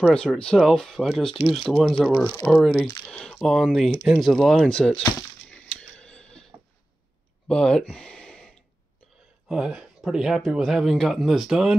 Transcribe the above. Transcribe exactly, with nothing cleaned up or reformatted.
Presser itself. I just used the ones that were already on the ends of the line sets. But I'm pretty happy with having gotten this done.